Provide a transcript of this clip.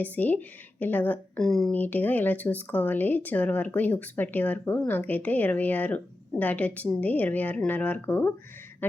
ఇలాగ నీట్గా ఇలా చూసుకోవాలి చివరి వరకు, ఈ హుక్స్ పట్టే వరకు. నాకైతే 26 దాటి వచ్చింది, 26.5 వరకు.